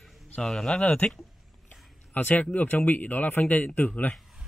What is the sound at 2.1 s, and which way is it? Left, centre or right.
A man's voice, left.